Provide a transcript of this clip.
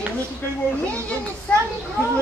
Ми є місцеві.